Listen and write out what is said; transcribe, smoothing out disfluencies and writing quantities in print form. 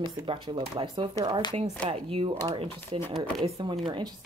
About your love life. So if there are things that you are interested in, or is someone you're interested